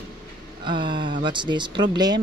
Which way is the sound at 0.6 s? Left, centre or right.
Right.